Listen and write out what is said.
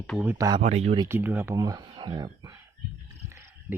ปูมีปลาพอได้อยู่ได้กินอยู่ครับผมครับ ได้